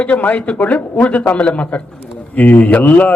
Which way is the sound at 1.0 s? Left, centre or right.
Left.